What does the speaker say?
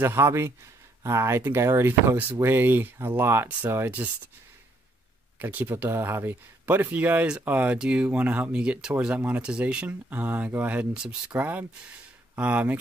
A hobby. I think I already post way a lot, so I just gotta keep up the hobby. But if you guys do want to help me get towards that monetization, go ahead and subscribe. Make